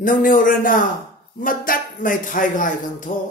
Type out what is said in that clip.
Nangniw rui na madatmei thay gay khang thu.